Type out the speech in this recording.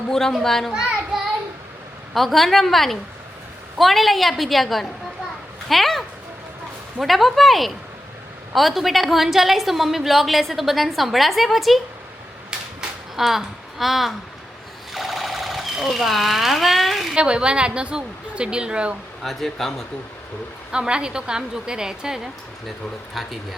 બુ રમવાનું. હવે ઘન રમવાની. કોણે લઈ આપી ત્યાં ઘન? હે, મોટા પપ્પાએ? હવે તું બેટા ઘન ચલાવીશ તો મમ્મી બ્લોગ લેશે તો બધાને સંભળાશે પછી. હા હા, ઓ વાહ વાહ. ભાઈબંધ, આજનો શું શેડ્યુલ રહ્યો? આજે કામ હતું થોડુંક. હમણાંથી તો કામ જોકે રહે છે જ. એટલે થોડુંક થાકી ગયા.